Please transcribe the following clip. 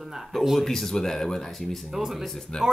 Than that. But all the pieces were there. They weren't actually missing any pieces. No.